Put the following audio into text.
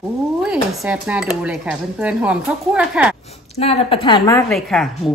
อุ้ยแซ่บน่าดูเลยค่ะเพื่อนๆหอมข้าวคั่วค่ะน่ารับประทานมากเลยค่ะหมู